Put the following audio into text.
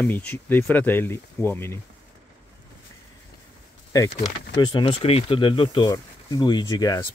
Amici dei fratelli uomini. Ecco, questo è uno scritto del dottor Luigi Gaspari.